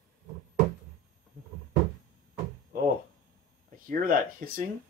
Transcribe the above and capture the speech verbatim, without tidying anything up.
Oh, I hear that hissing.